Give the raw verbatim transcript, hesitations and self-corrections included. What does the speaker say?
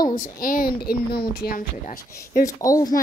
And in normal Geometry Dash. Here's all of my